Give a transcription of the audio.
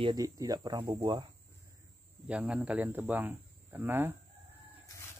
Dia tidak pernah berbuah, jangan kalian tebang, karena